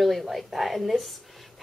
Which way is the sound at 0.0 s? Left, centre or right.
Centre.